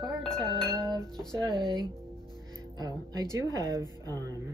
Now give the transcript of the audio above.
Cards have to say. Oh, I do have,